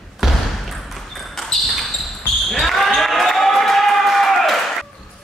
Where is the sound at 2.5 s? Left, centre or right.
Centre.